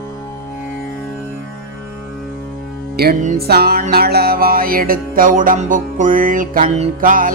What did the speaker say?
எண் சாண் அளவாயெடுத்த உடம்புக்குள் கண்கால்.